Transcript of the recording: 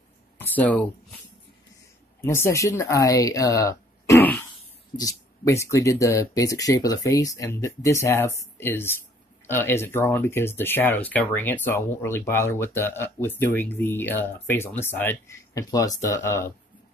So in this session, I just basically did the basic shape of the face, and this half isn't drawn because the shadow is covering it, so I won't really bother with doing the face on this side, and plus the